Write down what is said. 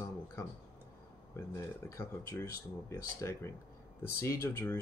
Time will come when the cup of Jerusalem will be a staggering. The siege of Jerusalem.